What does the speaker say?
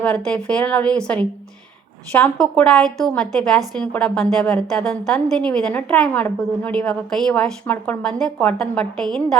ಬರುತ್ತೆ. Fair and lovely, sorry, shampoo ಕೂಡ ಆಯಿತು, ಮತ್ತು ವ್ಯಾಸ್ಲಿನ್ ಕೂಡ ಬಂದೇ ಬರುತ್ತೆ. ಅದನ್ನು ತಂದು ನೀವು ಇದನ್ನು ಟ್ರೈ ಮಾಡ್ಬೋದು. ನೋಡಿ, ಇವಾಗ ಕೈ ವಾಶ್ ಮಾಡ್ಕೊಂಡು ಬಂದೆ ಕಾಟನ್ ಬಟ್ಟೆಯಿಂದ.